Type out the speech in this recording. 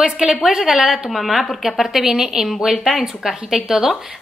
Pues que le puedes regalar a tu mamá, porque aparte viene envuelta en su cajita y todo.